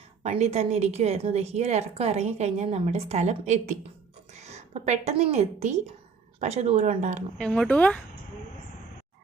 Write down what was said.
വണ്ടി തന്നെ ഇരിക്കുമായിരുന്നു. ദേ ഈ ഒരു ഇറക്കം ഇറങ്ങിക്കഴിഞ്ഞാൽ നമ്മുടെ സ്ഥലം എത്തി. അപ്പോൾ പെട്ടെന്ന് ഇങ്ങ് എത്തി, പക്ഷെ ദൂരം ഉണ്ടായിരുന്നു. എങ്ങോട്ട് പോവാ?